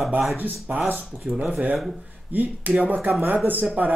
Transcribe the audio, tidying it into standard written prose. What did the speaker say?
Barra de espaço, porque eu navego, e criar uma camada separada.